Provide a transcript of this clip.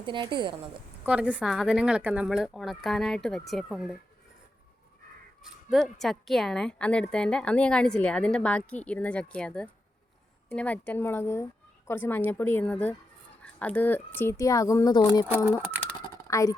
ത്തിനായിട്ട് കയറുന്നത്. കുറച്ച് സാധനങ്ങളൊക്കെ നമ്മൾ ഉണക്കാനായിട്ട് വെച്ചേപ്പുണ്ട്. ഇത് ചക്കയാണ്, അന്ന് എടുത്തതിന്റെ, അന്ന് ഞാൻ കാണിച്ചില്ലേ, അതിന്റെ ബാക്കി ഇരുന്ന ചക്കയാണ് അത്. പിന്നെ വറ്റൽമുളക്, കുറച്ച് മഞ്ഞൾപ്പൊടി ഇരുന്നത്, അത് ചീത്തയാകും എന്ന് തോന്നിയപ്പോൾ ഒന്ന്.